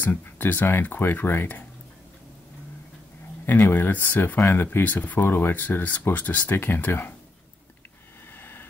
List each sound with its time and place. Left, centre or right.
0.0 s speech: left
3.4 s speech: left
8.4 s vehicle: left